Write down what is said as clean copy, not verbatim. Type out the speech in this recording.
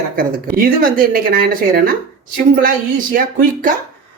இறக்கிறதுக்கு. இது வந்து இன்றைக்கி நான் என்ன செய்கிறேன்னா சிம்பிளாக ஈஸியாக குயிக்காக.